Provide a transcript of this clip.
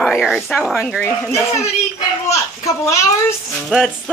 Oh, you're so hungry. And they haven't eaten in what, a couple hours? Let's.